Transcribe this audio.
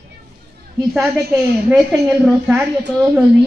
Quizás de que recen el rosario todos los días.